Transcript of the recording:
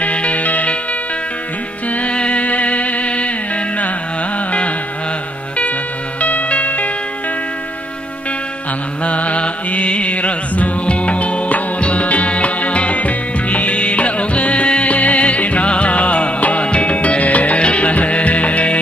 Inteena Allah i rasuula ila oge inaan.